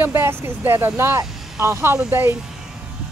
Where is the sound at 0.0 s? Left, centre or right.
Right.